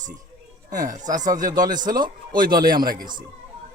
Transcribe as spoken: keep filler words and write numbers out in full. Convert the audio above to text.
হ্যাঁ, চাচা যে দলে ছিল ওই দলে আমরা গেছি।